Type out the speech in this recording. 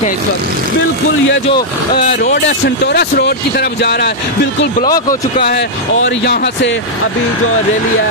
इस वक्त बिल्कुल ये जो रोड है सेंटोरस रोड की तरफ जा रहा है, बिल्कुल ब्लॉक हो चुका है और यहाँ से अभी जो रैली है।